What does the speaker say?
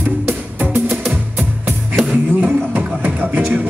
Heka, heka, heka, biče.